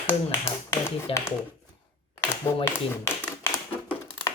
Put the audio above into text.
ครึ่งนะครับ เพื่อที่จะปลูก ผักบุ้งไว้กิน